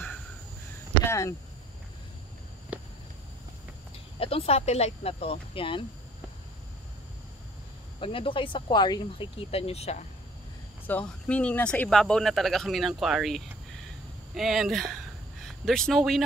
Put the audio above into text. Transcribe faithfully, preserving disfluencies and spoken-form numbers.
Yan. Itong satellite na to, yan. Pag nandun kayo sa quarry, makikita nyo siya. So, meaning nasa ibabaw na talaga kami ng quarry. And there's no way na.